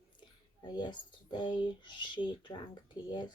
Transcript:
Yesterday she drank tea.